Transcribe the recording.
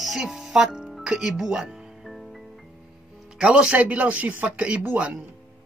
Sifat keibuan. Kalau saya bilang sifat keibuan,